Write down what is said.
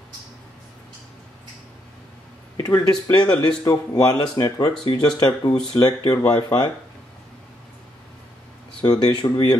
It will display the list of wireless networks. You just have to select your Wi-Fi. So there should be a